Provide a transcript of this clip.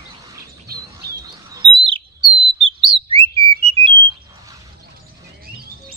(no speech)